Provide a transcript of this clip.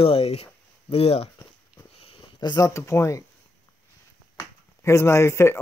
But yeah, that's not the point. Here's my